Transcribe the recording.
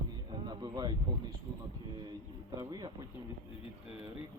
Вони набивають повний шлунок трави, а потім від ригу.